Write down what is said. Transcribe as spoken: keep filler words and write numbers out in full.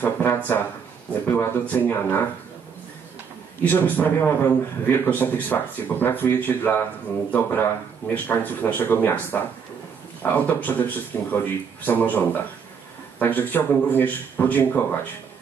Praca była doceniana i żeby sprawiała Wam wielką satysfakcję, bo pracujecie dla dobra mieszkańców naszego miasta, a o to przede wszystkim chodzi w samorządach. Także chciałbym również podziękować.